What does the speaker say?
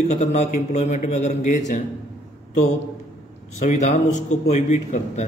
खतरनाक एम्प्लॉयमेंट में अगर एंगेज हैं तो संविधान उसको प्रोहिबिट करता है।